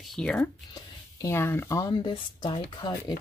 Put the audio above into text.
Here. And on this die cut, it